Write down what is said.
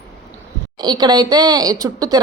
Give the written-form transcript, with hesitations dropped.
ఇక్కడైతే చుట్టూ.